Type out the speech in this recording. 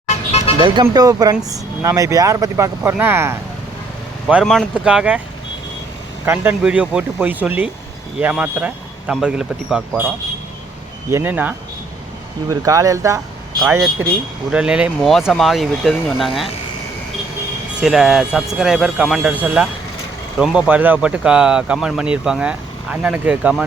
Welcome to friends. நம்ம இப்போ யாரை பற்றி பார்க்க போகிறோன்னா, வருமானத்துக்காக கண்டென்ட் வீடியோ போட்டு போய் சொல்லி ஏமாத்துகிற தம்பதிகளை பற்றி பார்க்க போகிறோம். என்னென்னா, இவர் காலையில் தான் காயத்ரி உடல்நிலை மோசமாகி விட்டதுன்னு சொன்னாங்க. சில சப்ஸ்கிரைபர் கமெண்டர்ஸ் எல்லாம் ரொம்ப பரிதாபப்பட்டு கமெண்ட் பண்ணியிருப்பாங்க. அண்ணனுக்கு கமெண்ட்.